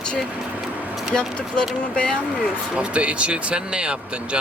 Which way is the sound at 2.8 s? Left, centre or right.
Right.